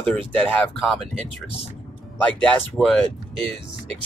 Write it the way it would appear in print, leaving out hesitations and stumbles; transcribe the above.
Others that have common interests. Like, that's what is